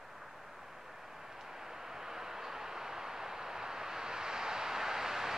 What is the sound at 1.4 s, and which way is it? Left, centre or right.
Vehicle, centre.